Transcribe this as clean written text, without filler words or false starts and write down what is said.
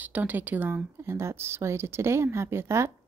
Don't take too long, and that's what I did today. I'm happy with that.